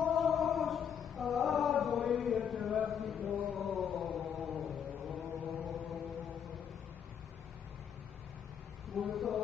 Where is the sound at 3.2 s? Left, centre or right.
Right.